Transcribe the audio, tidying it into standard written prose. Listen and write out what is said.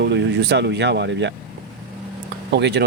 လို့ယူဆလို့ရပါတယ်ဗျ။ Okay ကျွန်တော်။